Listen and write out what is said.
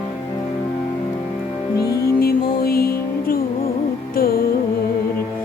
মৃন্ময়ী রূপ তোর।